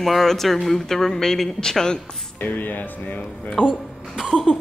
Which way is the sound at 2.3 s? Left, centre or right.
Left.